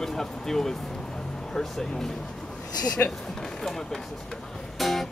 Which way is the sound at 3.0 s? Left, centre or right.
Left.